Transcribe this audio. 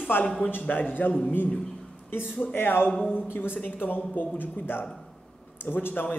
Fala em quantidade de alumínio, isso é algo que você tem que tomar um pouco de cuidado. Eu vou te dar um